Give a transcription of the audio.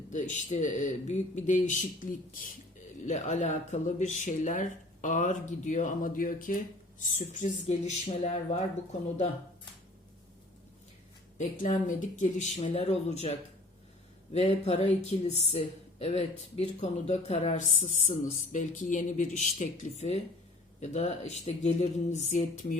İşte büyük bir değişiklikle alakalı bir şeyler ağır gidiyor ama diyor ki sürpriz gelişmeler var bu konuda. Beklenmedik gelişmeler olacak. Ve para ikilisi. Evet, bir konuda kararsızsınız. Belki yeni bir iş teklifi ya da işte geliriniz yetmiyor.